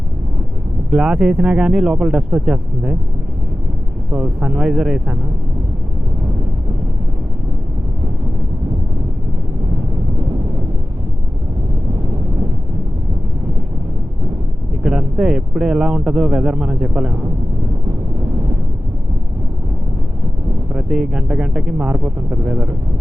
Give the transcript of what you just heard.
Glass వేసినా కానీ లోపల డస్ట్ వచ్చేస్తుంది. So sun visor వేసాను. ఇక్కడ అంతే, ఎప్పుడు ఎలా ఉంటుందో వెదర్ మనం చెప్పలేము. ప్రతి గంట గంటకి మారిపోతుంటుంది వెదర్.